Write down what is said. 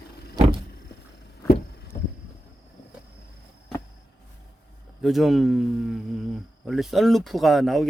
요즘 원래 썬루프가 나오기.